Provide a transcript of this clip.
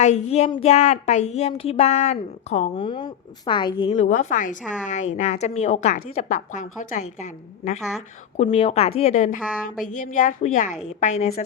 เยี่ยมญาติไปเยี่ยมที่บ้านของฝ่ายหญิงหรือว่าฝ่ายชายนะจะมีโอกาสที่จะปรับความเข้าใจกันนะคะ คุณมีโอกาสที่จะเดินทางไปเยี่ยมญาติผู้ใหญ่ไปในส